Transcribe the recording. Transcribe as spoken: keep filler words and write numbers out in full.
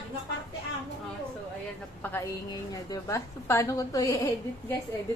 Nga parte amo. Oh, so, ayan, napakaingay niya, diba? So, paano ko to i-edit, guys? Edit.